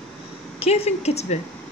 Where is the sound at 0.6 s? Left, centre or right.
Left.